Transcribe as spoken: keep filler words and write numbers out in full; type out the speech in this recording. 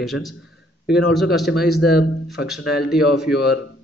You can also customize the functionality of your